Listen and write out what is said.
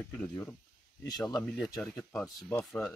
Teşekkür ediyorum. İnşallah Milliyetçi Hareket Partisi Bafra.